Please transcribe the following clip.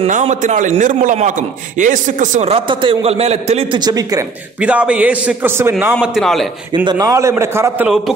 நாமத்தினாலே நிர்மூலமாகும். இயேசு கிறிஸ்துவின் ரத்தத்தை உங்கள் மேலே தெளித்து ஜெபிக்கிறேன். பிதாவே, இயேசு கிறிஸ்துவின் நாமத்தினாலே இந்த நாளை உம்முடைய கரத்தில் ஒப்பு.